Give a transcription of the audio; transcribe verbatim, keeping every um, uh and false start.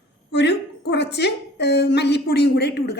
ഒരു കുറച്ച് മല്ലിപ്പൊടിയും കൂടെ ഇട്ട് കൊടുക്കാം.